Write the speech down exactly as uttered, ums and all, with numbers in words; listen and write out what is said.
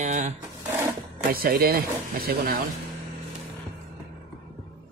Máy sấy đây này, máy sấy quần áo này.